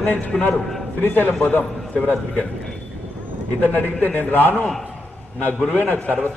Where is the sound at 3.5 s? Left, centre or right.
Left.